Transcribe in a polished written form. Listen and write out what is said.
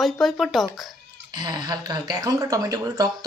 অল্প অল্প টক। হ্যাঁ, হালকা হালকা। এখনকার টমেটোগুলো টক।